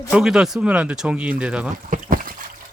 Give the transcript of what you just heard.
저기다 쏘면 안 돼. 전기인데다가.